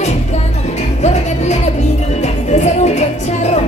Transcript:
Mexicano, porque tiene pinta de ser un buen charro.